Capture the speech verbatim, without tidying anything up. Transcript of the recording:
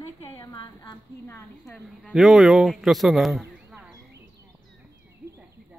Ne kelljen már ám kínálni semmire. Jó, jó, köszönöm. Viszek ide.